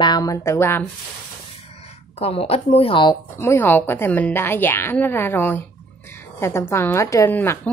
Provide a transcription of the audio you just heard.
Bào mình tự bàm. Còn một ít muối hột, muối hột thì mình đã giã nó ra rồi. Thì thành phần ở trên mặt.